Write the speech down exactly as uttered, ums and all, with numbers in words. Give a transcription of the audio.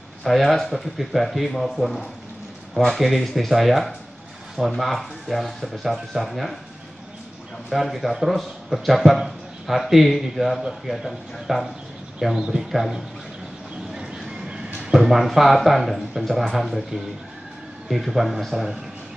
Saya sebagai pribadi maupun mewakili istri saya, mohon maaf yang sebesar-besarnya. Mudah-mudahan kita terus berjabat hati di dalam kegiatan-kegiatan yang memberikan bermanfaatan dan pencerahan bagi kehidupan masyarakat.